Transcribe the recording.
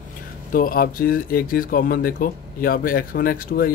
तो आप एक चीज़ कॉमन देखो, यहाँ पे x1 x2 है।